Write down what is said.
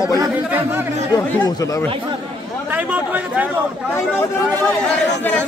भाई, दूर चला भाई। टाइम आउट में।